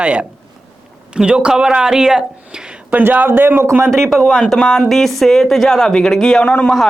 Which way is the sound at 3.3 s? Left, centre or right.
Right.